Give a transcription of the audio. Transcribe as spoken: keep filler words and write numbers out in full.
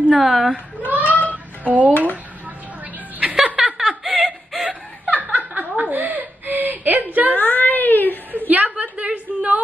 Na. No. Oh. Oh. It just nice. Yeah, but there's no